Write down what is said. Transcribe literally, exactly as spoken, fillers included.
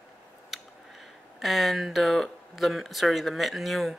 And uh, the sorry the new.